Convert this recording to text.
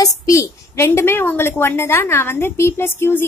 P ரெண்டுமே உங்களுக்கு ஒன்று தான். நான் வந்து P plus Q.